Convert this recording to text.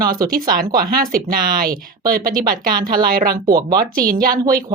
สุทธิสารกว่า 50 นาย เปิดปฏิบัติการทลายรังปวกบอสจีนย่านห้วยขวาง